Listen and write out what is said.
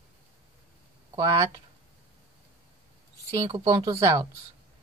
4, 5 pontos altos.